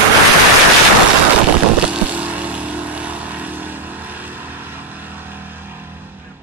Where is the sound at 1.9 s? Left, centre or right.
Centre.